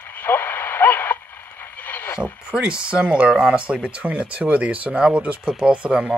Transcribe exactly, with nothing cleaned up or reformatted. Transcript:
So pretty similar, honestly, between the two of these. So now we'll just put both of them